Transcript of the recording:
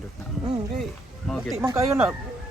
Kay Mao bati man kayo na.